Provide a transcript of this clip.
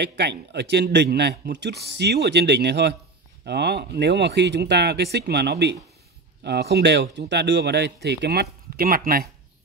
Cái cạnh ở trên đỉnh này, một chút xíu ở trên đỉnh này thôi. Đó, nếu mà khi chúng ta cái xích mà nó bị không đều, chúng ta đưa vào đây thì cái mặt này.